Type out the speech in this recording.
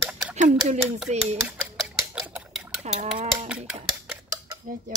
ทำจุลินทรีย์ ค่ะนี่ค่ะ เดี๋ยว